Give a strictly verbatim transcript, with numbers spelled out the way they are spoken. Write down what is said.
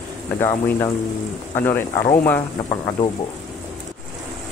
Nag-aamoy ng ano rin, aroma na pang-adobo.